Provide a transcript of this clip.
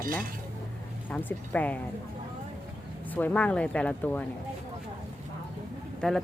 นะ38สวยมากเลยแต่ละตัวเนี่ย แต่ละ